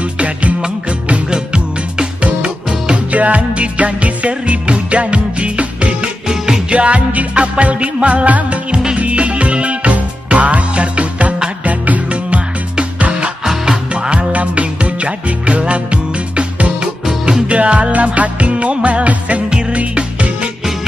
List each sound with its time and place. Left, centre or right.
0.0 s music: right
1.3 s music: centre
6.2 s music: centre
6.7 s music: right
13.4 s music: centre
13.9 s music: right
17.0 s music: centre